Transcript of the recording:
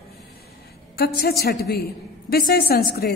कक्षा छठवीं, विषय संस्कृत।